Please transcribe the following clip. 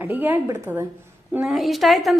ಅಡಿಗೆ ಆಗಿಬಿಡ್ತದೆ. ಇಷ್ಟ ಆಯ್ತಂದ್ರೆ.